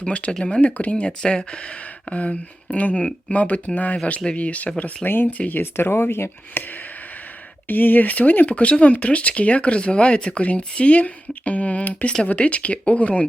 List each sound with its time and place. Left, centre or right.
0.0 s speech: left
0.6 s speech: left
3.0 s speech: centre
3.3 s speech: left
5.0 s speech: left
5.7 s speech: left
6.6 s speech: left